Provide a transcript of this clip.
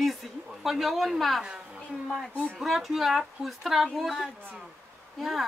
Easy for your own mom Imagine. Who brought you up, who struggled. Imagine. Yeah.